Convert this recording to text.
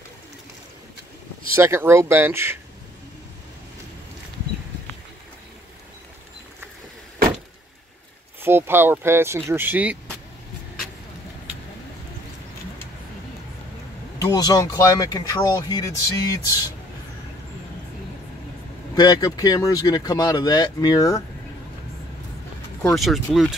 Second row bench. Full power passenger seat. Dual zone climate control, heated seats. Backup camera is going to come out of that mirror. Of course, there's Bluetooth.